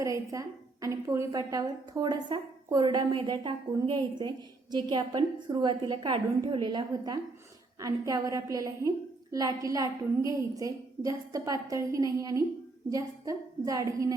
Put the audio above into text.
करायचा आणि पोळीपाटावर थोडासा कोरडा मैदा टाकून घ्यायचा आहे, जे की आपण सुरुवातीला काढून ठेवलेला होता. आणि त्यावर आपल्याला हे लाटी लाटून घ्यायचे, जास्त पातळही नाही आणि जास्त जाडही नाही.